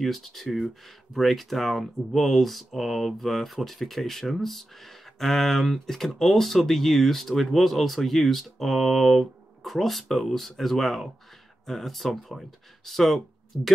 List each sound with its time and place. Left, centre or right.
0.0 s speech: centre